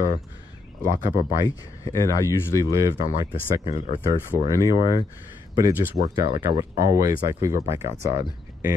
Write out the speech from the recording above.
lock up a bike, and I usually lived on like the second or third floor anyway, but it just worked out. Like I would always like leave a bike outside.